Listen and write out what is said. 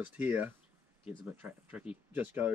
Just here gets a bit tricky. Just go